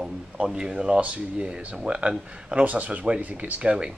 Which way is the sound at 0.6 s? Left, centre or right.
Centre.